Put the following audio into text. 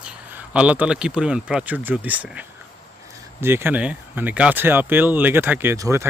আল্লাহ তাআলা কি পরিমাণ প্রাচুর্য দিছে যে এখানে মানে গাছে আপেল লেগে থাকে, ঝরে থাকে।